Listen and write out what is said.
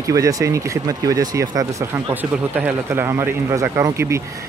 की वजह से, इन्हीं की खिदमत की वजह से ये इफ्तार दस्तरखान पॉसिबल होता है। अल्लाह ताला हमारे इन रज़ाकारों की भी।